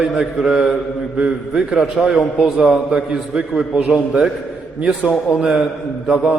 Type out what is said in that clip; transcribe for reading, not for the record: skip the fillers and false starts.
Które jakby wykraczają poza taki zwykły porządek. Nie są one dawane.